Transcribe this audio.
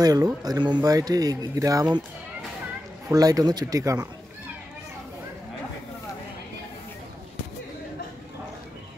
ഉള്ളൂ. അതിന് മുമ്പായിട്ട് ഈ ഗ്രാമം ഫുള്ളായിട്ടൊന്ന് ചുറ്റിക്കാണാം.